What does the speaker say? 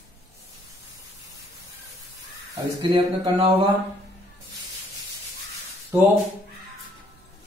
अब इसके लिए अपने करना होगा तो।